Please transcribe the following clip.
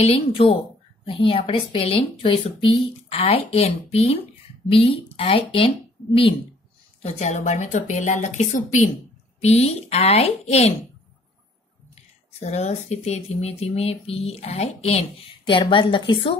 Spelling જુઓ, અહીં આપણે સ્પેલિંગ જોઈશું. PIN pin, BIN bin. તો ચાલો બાળમિત્રો, પહેલા લખીશું pin, PIN. સરસ રીતે ધીમે ધીમે PIN. ત્યારબાદ લખીશું.